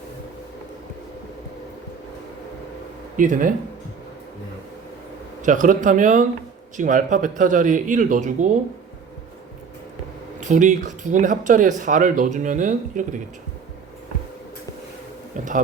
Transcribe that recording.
이해되네? 네. 자, 그렇다면 지금 알파 베타 자리에 1을 넣어주고 둘이 두 근의 합자리에 4를 넣어주면은 이렇게 되겠죠.